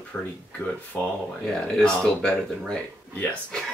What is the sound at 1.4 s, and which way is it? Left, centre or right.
Speech, centre.